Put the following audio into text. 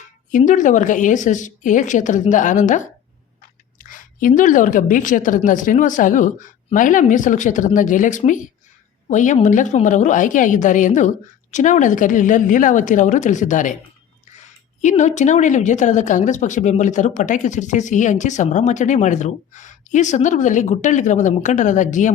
ಹಿಂದುಳಿದ ವರ್ಗ ಎ ಕ್ಷೇತ್ರದಿಂದ ಆನಂದ, ಹಿಂದುಳಿದ ವರ್ಗ ಬಿ ಕ್ಷೇತ್ರದಿಂದ ಶ್ರೀನಿವಾಸ್ ಹಾಗೂ ಮಹಿಳಾ ಮೀಸಲು ಕ್ಷೇತ್ರದಿಂದ ಜಯಲಕ್ಷ್ಮಿ, YM ಮುನಿಲಕ್ಷ್ಮಮ್ಮರವರು ಆಯ್ಕೆಯಾಗಿದ್ದಾರೆ ಎಂದು ಚುನಾವಣಾಧಿಕಾರಿ ಲೀಲಾವತಿರವರು ತಿಳಿಸಿದ್ದಾರೆ. ಇನ್ನು ಚುನಾವಣೆಯಲ್ಲಿ ವಿಜೇತರಾದ ಕಾಂಗ್ರೆಸ್ ಪಕ್ಷ ಬೆಂಬಲಿತರು ಪಟಾಕಿ ಸಿಡಿಸಿ, ಸಿಹಿ ಹಂಚಿ ಸಂಭ್ರಮಾಚರಣೆ ಮಾಡಿದರು. ಈ ಸಂದರ್ಭದಲ್ಲಿ ಗುಟ್ಟಳ್ಳಿ ಗ್ರಾಮದ ಮುಖಂಡರಾದ GM.